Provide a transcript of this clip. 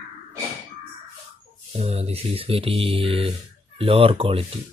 This is very lower quality.